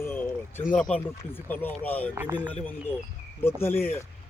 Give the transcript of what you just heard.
ಚಂದ್ರಪ್ಪ ಅಂದ್ಬಿಟ್ಟು ಪ್ರಿನ್ಸಿಪಾಲು ಅವರ ಜಮೀನಿನಲ್ಲಿ ಒಂದು ಬದ್ನಲ್ಲಿ.